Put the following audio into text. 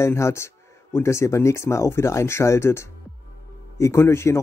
Hat und dass ihr beim nächsten Mal auch wieder einschaltet. Ihr könnt euch hier noch